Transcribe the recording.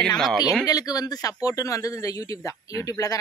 நமக்கு எங்களுக்கு வந்து சப்போர்ட்டுன்னு வந்தது இந்த யூடியூப் தான். யூடியூப்ல தான்.